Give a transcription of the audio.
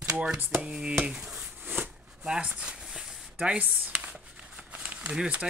Towards the last dice, the newest dice.